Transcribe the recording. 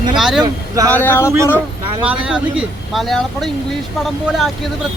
കാര്യം മലയാളപ്പടം ഇംഗ്ലീഷ് പടം പോലെ ആക്കിയത്.